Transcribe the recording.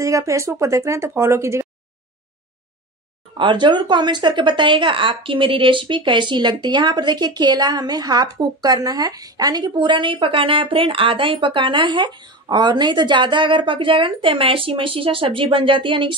दीजिएगा। फेसबुक पर देख रहे हैं तो फॉलो कीजिएगा और जरूर कमेंट्स करके बताइएगा आपकी मेरी रेसिपी कैसी लगती है। यहाँ पर देखिए केला हमें हाफ कुक करना है, यानी कि पूरा नहीं पकाना है फ्रेंड, आधा ही पकाना है। और नहीं तो ज्यादा अगर पक जाएगा ना तो मैसी मैसी सा सब्जी बन जाती है, यानी कि।